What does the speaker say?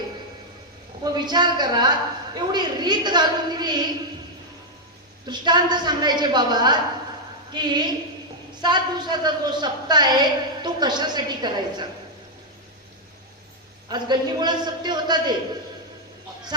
मग विचार करा, एवढी रीत घालून दिली. दृष्टांत सांगायचे बाबा की 7 दिवसाचा जो सप्ताह आहे तो कशासाठी करायचा? आज गल्लीबोळात सप्ते होता ते.